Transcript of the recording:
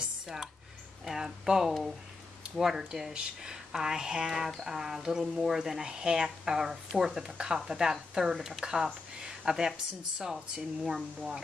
Bowl, water dish, I have a little more than a half or a fourth of a cup, about a third of a cup of Epsom salts in warm water.